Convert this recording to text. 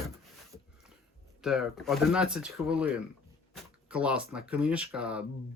Так, 11 хвилин. Класна книжка.